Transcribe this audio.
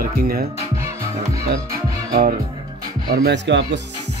Working है और मैं इसको आपको।